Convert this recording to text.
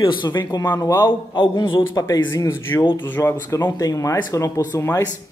Isso, vem com manual, alguns outros papeizinhos de outros jogos que eu não tenho mais, que eu não possuo mais.